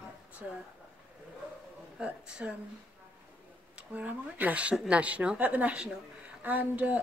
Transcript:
At where am I? National. At the National. And